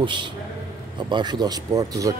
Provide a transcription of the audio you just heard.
Abaixo das portas aqui.